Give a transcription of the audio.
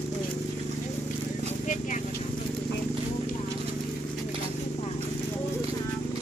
เฮ็ดยากกว่า